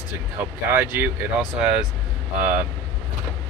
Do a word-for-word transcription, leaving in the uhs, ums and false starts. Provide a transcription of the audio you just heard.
To help guide you. It also has uh,